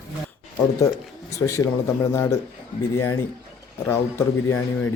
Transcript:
അവിടുത്തെ സ്പെഷ്യൽ നമ്മൾ തമിഴ്നാട് ബിരിയാണി, റാവുത്തർ ബിരിയാണി മേടിച്ചു.